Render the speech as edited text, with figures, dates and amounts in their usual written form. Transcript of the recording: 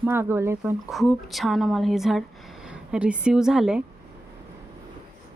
मागवले, पण खूप छान आम्हाला हे झाड रिसीव झालं आहे.